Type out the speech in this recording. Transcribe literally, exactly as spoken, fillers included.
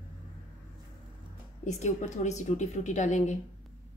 इसके ऊपर थोड़ी सी टूटी फ्रूटी डालेंगे।